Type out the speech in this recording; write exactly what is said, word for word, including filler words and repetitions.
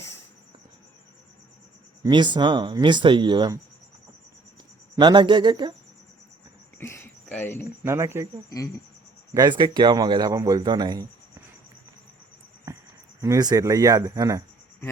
Miss, હા, miss થઈ ગયો એમ. ના ના, કે કે કે કઈ નહીં. ના ના, કે કે ગાઈસ, કંઈક કહેવા માંગે છે પણ બોલતો નહીં. મિસ એટલે યાદ, હે ને?